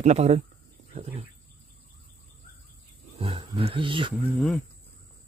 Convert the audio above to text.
Na pa rin.